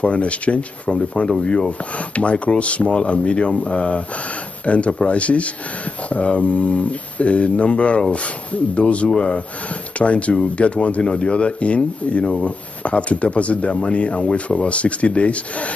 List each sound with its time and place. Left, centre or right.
0.0 s speech: left
0.9 s speech: centre